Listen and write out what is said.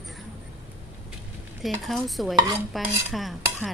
เทข้าวสวยลงไปค่ะ ผัด